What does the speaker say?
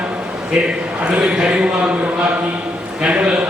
Advocate Harikumar ഉണ്ടാക്കി. ഞങ്ങൾ.